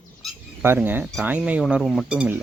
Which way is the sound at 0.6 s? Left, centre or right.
Right.